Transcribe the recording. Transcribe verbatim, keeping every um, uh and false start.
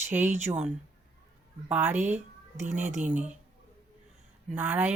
সেইজন বাড়ে দিনে দিনে। নারায়ণ।